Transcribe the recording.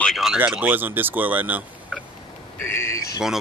I got the boys on Discord right now. Going over.